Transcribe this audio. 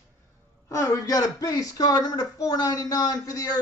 All right, we've got a base card number to 499 for the